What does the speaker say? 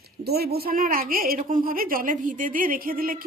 দই বসানোর আগে এরকমভাবে জলে ভিজে দিয়ে রেখে দিলে কি